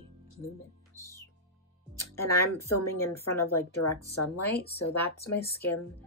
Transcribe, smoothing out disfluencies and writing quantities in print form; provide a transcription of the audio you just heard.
Luminous. And I'm filming in front of like direct sunlight, so that's my skin.